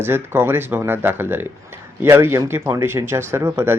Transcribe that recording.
वाजत काँग्रेस भवनात दाखल झाले. यावेळी MK फाउंडेशनच्या सर्व पदाधिकारी.